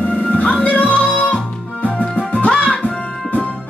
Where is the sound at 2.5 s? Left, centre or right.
Left.